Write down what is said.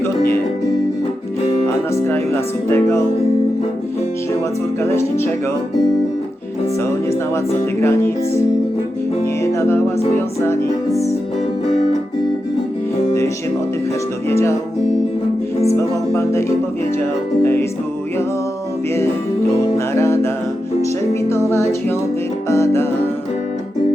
Tygodnie, a na skraju lasu tego żyła córka leśniczego, co nie znała cnoty granic, nie dawała zbójom za nic. Gdy się o tym herz dowiedział, zwołał bandę i powiedział: ej zbójowie, trudna rada, przekwitować ją wypada.